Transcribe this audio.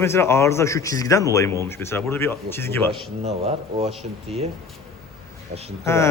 Mesela arıza şu çizgiden dolayı mı olmuş mesela? Burada bir çizgi Yok, burada var. Aşınma var. O aşıntı var.